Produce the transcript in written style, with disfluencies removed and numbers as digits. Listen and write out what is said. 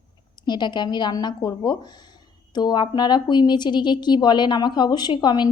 এটাকে আমি রান্না করব। তো আপনারা পুঁই মেচেরিকে কি বলেন আমাকে অবশ্যই কমেন্ট।